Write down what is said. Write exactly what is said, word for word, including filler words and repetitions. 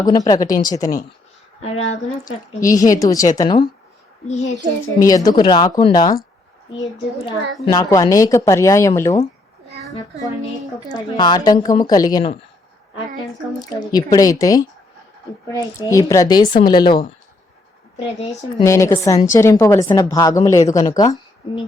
అలాగున ప్రకటించితిని. అలాగున ప్రకటించి ఈ హేతువు చేతను ఈ హేతు మీ యొద్దకు రాకుండా మీ యొద్దకు రాకుండా నాకు అనేక పర్యాయములు నాకు అనేక పర్యాయ ఆటంకము కలిగెను. ఆటంకము కలిగి ఇప్పుడైతే ఇప్పుడైతే ఈ ప్రదేశములలో ప్రదేశం నేను ఇక సంచరింపవలసిన భాగము లేదు గనుక. నీ.